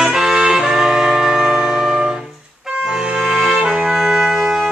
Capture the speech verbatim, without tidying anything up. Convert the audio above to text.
(no speech)